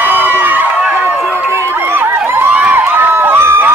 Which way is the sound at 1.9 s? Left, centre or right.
Right.